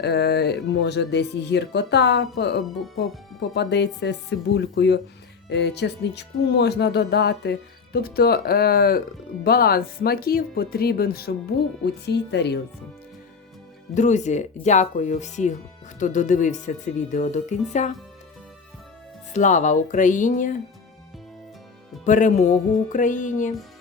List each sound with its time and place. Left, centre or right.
0.0 s speech: left
13.9 s speech: left
19.3 s speech: left
22.0 s speech: left